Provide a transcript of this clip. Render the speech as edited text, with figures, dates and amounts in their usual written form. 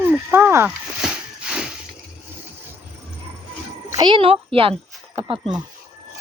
Mo pa. Ayun oh, yan. Tapat mo.